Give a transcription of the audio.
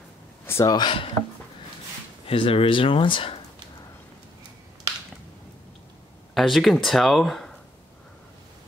So here's the original ones. As you can tell,